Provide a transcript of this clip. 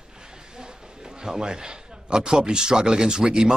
I mean, I'd probably struggle against Ricky.